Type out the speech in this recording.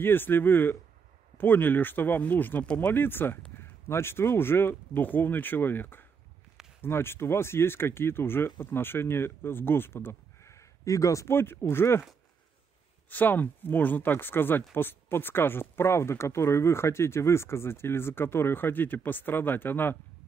Если вы поняли, что вам нужно помолиться, значит, вы уже духовный человек. Значит, у вас есть какие-то уже отношения с Господом. И Господь уже сам, можно так сказать, подскажет, правда, которую вы хотите высказать или за которую хотите пострадать, она